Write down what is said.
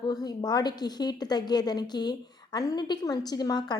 బాడీకి హీట్ తగ్గేదానికి అన్నిటికీ మంచిది మా.